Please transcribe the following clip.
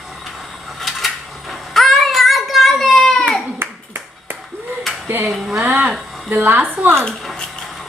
I got it! เก่งมาก The last one.